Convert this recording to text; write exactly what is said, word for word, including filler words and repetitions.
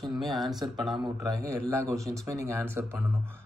கொஷினுமே answer பண்ணாமல் விட்றாங்க. எல்லா கொஷின்ஸுமே நீங்கள் ஆன்சர் பண்ணணும்.